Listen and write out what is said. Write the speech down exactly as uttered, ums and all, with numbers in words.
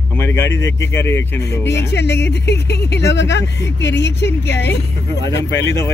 हमारी गाड़ी देख के क्या रिएक्शन है लोगों का? रिएक्शन लेके देखेंगे लोगों का कि रिएक्शन क्या है। आज हम पहली दफा।